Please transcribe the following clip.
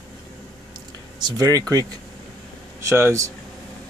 It's very quick, shows.